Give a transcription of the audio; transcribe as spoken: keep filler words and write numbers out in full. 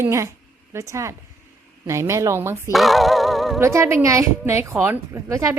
เป็นไง รสชาติ ไหนแม่ลองบ้างสิ รสชาติเป็นไง ไหนขอรสชาติ